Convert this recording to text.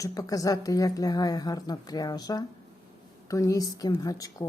Хочу показати, як лягає гарна пряжа туніським гачком.